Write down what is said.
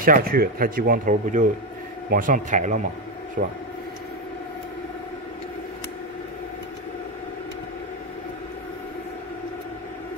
下去，它激光头不就往上抬了吗？是吧？